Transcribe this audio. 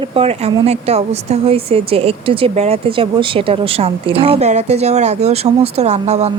এরপর এমন একটা অবস্থা হয়েছে যে একটু যে বেড়াতে যাব সেটারও শান্তি নেই। বেড়াতে যাওয়ার আগেও সমস্ত রান্না বান্না।